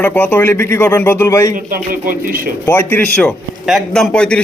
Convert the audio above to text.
কত হইলে বিক্রি করবেন বদুল ভাই? 3500। 3500, একদম 35।